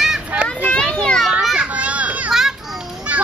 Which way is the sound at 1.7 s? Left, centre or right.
Centre.